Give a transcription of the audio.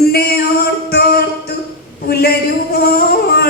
നിന്നെ ഓർത്തോർത്തു പുലരുവോളം.